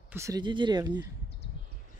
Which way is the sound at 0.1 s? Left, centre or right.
Centre.